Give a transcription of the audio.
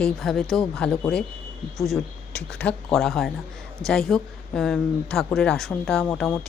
সেইভাবে তো ভালো করে পুজো ঠিকঠাক করা হয় না। যাই হোক, ঠাকুরের আসনটা মোটামুটি।